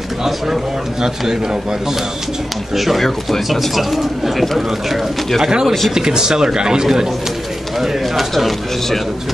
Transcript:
Not today, but I'll buy this on Thursday. Sure, Miracle Play. That's fine. I kind of want to keep the Conceller guy. He's good. Yeah.